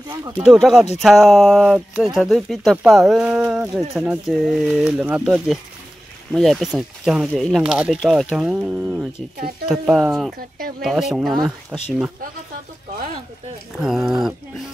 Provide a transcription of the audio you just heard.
Thì tôi chắc là chỉ thay tôi bị tập ba, chỉ thay nó chỉ lần tôi chỉ mới giờ biết rằng cho nó chỉ ít lần cái biết cho nó chỉ tập ba tao xong nó nè, có gì mà. À.